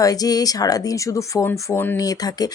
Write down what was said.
হয় যে এই সারাদিন শুধু ফোন ফোন নিয়ে থাকে।